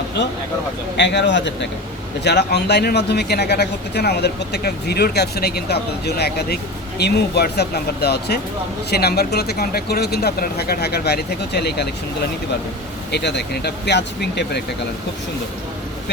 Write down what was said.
মাত্র 11,000 টাকা। তো যারা অনলাইনের মাধ্যমে কেনাকাটা করতে চান, আমাদের প্রত্যেকটা ভিডিওর ক্যাপশনে কিন্তু আপনাদের জন্য একাধিক imo WhatsApp number দেওয়া আছে। সেই নাম্বারগুলোতে কন্ট্যাক্ট করেও কিন্তু আপনারা ঢাকার বাইরে থেকেও চাইলে এই কালেকশনগুলো নিতে পারবেন। এটা দেখেন, এটা পেঁয়াজ পিঙ্ক টাইপের একটা কালার, খুব সুন্দর।